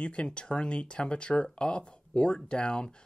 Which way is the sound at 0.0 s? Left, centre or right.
Left.